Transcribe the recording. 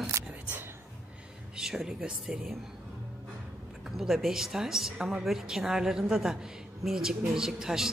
Evet. Şöyle göstereyim. Bakın bu da 5 taş ama böyle kenarlarında da minicik minicik taş.